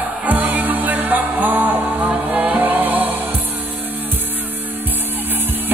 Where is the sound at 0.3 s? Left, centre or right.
Right.